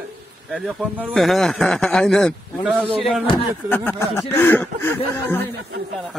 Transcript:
El yapanlar var. Aynen. Bir tane de onlardan getirelim. Şişire. Ben Allah'ın etsin sana.